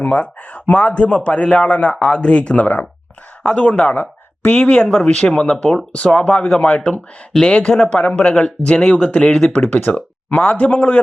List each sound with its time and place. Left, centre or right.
0.0 s a man's voice: left